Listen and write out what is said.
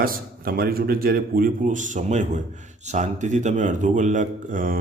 ખાસ તમારી જોડે જ્યારે પૂરેપૂરો સમય હોય, શાંતિથી તમે અડધો કલાક.